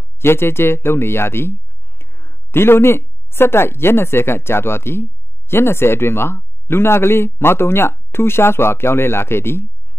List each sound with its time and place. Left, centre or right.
0.2 s a man's voice: left